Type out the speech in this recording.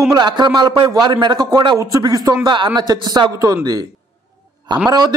భూముల అక్రమాలపై వారి మెడకు కూడా ఉచ్చు బిగిస్తోందా అన్న చర్చ సాగుతోంది. అమరావతి.